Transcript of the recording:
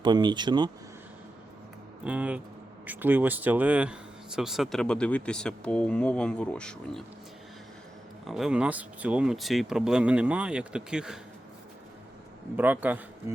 Помічено чутливості, але це все треба дивитися по умовам вирощування. Але в нас в цілому цієї проблеми немає, як таких брака.